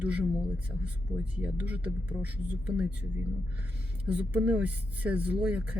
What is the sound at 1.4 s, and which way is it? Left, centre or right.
Speech, centre.